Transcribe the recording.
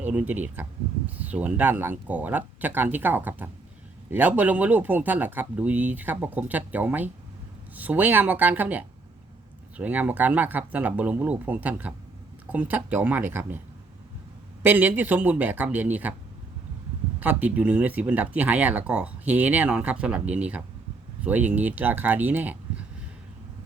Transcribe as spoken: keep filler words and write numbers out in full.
อดุลยเดชครับ ส่วนด้านหลังก่อรัชกาลที่เก้าครับท่าน แล้วบรมรูปพระองค์ท่านล่ะครับ ดูดีครับว่าคมชัดเจ๋วไหม สวยงามเอาการครับเนี่ย สวยงามเอาการมากครับสำหรับบรมรูปพระองค์ท่านครับ คมชัดเจ๋วมากเลยครับเนี่ย เป็นเหรียญที่สมบูรณ์แบบครับเหรียญนี้ครับ ถ้าติดอยู่หนึ่งในสิบอันดับที่หายากแล้วก็เฮแน่นอนครับสำหรับเหรียญนี้ครับ สวยอย่างนี้ราคาดีแน่